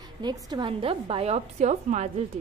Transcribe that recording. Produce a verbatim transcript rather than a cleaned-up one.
Next one, the biopsy of muscle tissue.